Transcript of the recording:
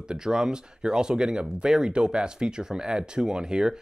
The drums. You're also getting a very dope ass feature from Add2 on here.